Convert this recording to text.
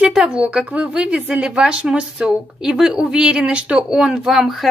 После того, как вы вывязали ваш мысок и вы уверены, что он вам